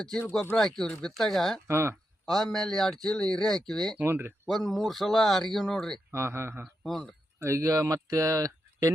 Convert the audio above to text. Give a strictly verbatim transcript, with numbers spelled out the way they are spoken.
ಚೀಲ ಗೊಬ್ಬರ ಹಾಕಿವ್ರಿ ಬಿತ್ತಾಗ. ಹಾಂ. ಆಮೇಲೆ ಎರಡು ಚೀಲ ಹಿರೇ ಹಾಕಿವಿ. ಹ್ಞೂ ರೀ. ಒಂದ್ ಮೂರ್ ಸಲ ಅರ್ಗಿ ನೋಡ್ರಿ. ಹಾಂ ಹಾಂ ಹಾಂ. ಹ್ಞೂ ರೀ. ಈಗ ಮತ್ತೆ.